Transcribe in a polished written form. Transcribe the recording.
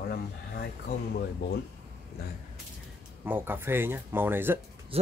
Năm 2014. Đây. Màu cà phê nhá, màu này rất.